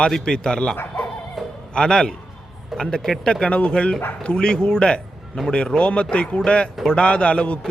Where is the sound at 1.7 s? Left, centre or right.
Centre.